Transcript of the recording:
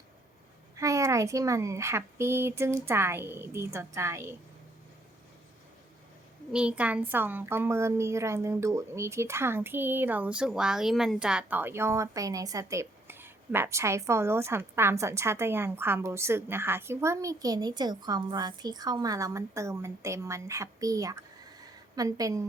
ให้อะไรที่มัน happy จึ้งใจดีต่อใจ มีการส่องประเมินมีแรงดึงดูด มีทิศทางที่เรารู้สึกว่าเฮ้ยมันจะต่อยอดไปใน step แบบใช้ follow ตามสัญชาตญาณความรู้สึกนะคะ คิดว่ามีเกณฑ์ได้เจอความรักที่เข้ามาแล้วมันเติมมันเต็มมัน happy อะ มันเป็น